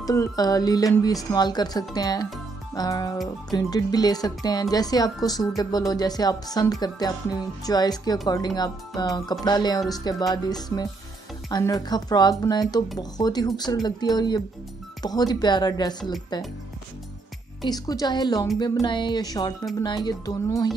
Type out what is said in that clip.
Linen भी इस्तेमाल कर सकते हैं, प्रिंटेड भी ले सकते हैं, जैसे आपको सूटेबल हो, जैसे आप पसंद करते हैं, अपनी चॉइस के अकॉर्डिंग आप कपड़ा लें और उसके बाद इसमें अनरखा फ्रॉक बनाएं तो बहुत ही खूबसूरत लगती है और ये बहुत ही प्यारा ड्रेस लगता है। इसको चाहे लॉन्ग में बनाएं या शॉर्ट में बनाएं, ये दोनों ही।